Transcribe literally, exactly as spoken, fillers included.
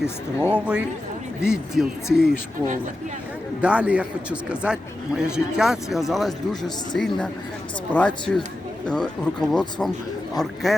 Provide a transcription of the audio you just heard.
Оркестровий відділ цієї школи. Далі я хочу сказати, моє життя зв'язалось дуже сильно з працею, е, руководством оркестру.